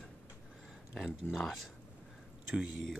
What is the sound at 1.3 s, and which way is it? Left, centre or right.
Speech, centre.